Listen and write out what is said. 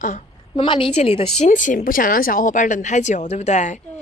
妈妈理解你的心情，不想让小伙伴等太久，对不对？